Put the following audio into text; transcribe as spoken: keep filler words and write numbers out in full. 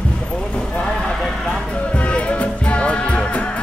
Oddio.